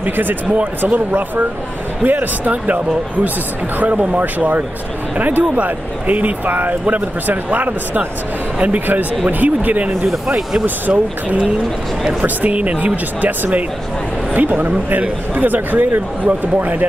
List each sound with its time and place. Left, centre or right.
0.0 s speech: right
0.5 s speech: right
8.5 s speech: right
9.3 s speech: right
10.9 s speech: right